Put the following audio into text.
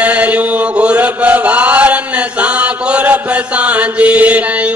ڪريون، قرب وارن سان قرب سان جي. ڪيون.